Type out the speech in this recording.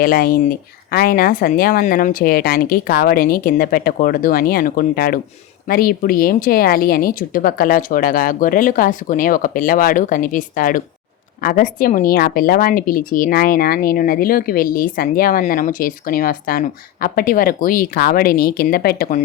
వేళ అయింది. ఆయన సంధ్యావందనం చేయటానికి కావడిని కింద పెట్టకూడదు అని అనుకుంటాడు. మరి ఇప్పుడు ఏం చేయాలి అని చుట్టుపక్కల చూడగా గొర్రెలు కాసుకునే ఒక పిల్లవాడు కనిపిస్తాడు. అగస్త్యముని ఆ పిల్లవాడిని పిలిచి, నాయన, నేను నదిలోకి వెళ్ళి సంధ్యావందనము చేసుకుని వస్తాను. అప్పటి వరకు ఈ కావడిని కింద పెట్టకుండా.